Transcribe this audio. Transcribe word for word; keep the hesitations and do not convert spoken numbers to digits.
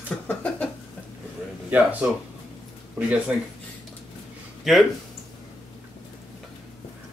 Yeah, so what do you guys think? Good.